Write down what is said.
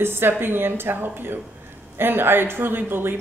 Is stepping in to help you. And I truly believe.